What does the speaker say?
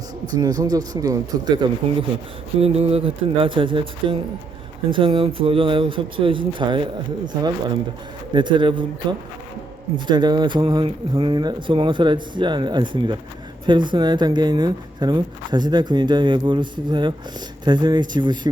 분노, 성적 충동, 적대감, 공격성, 충동 등과 같은 나 자신의 특정 현상을 부정하여 협조하신 자아상을 말합니다. 내차례부터 부정당한 성향이나 소망은 사라지지 않습니다. 페르소나의 단계에 있는 사람은 자신의 그림자 외부를 수사하여 자신의 지부시.